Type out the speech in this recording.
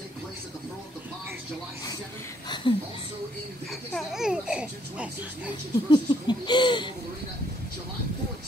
Take place at the Pearl of the Palms, July 7th. Also in Vegas, at UFC 226, Miocic versus Cormier, T-Mobile Arena, July 14th.